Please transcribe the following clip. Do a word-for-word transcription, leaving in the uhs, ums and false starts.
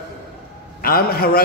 I'm